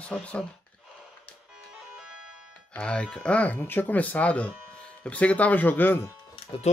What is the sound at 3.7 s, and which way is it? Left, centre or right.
Speech, left.